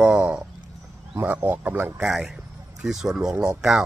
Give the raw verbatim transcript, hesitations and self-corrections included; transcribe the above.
ก็ มาออกกำลังกายที่สวนหลวงรเก้า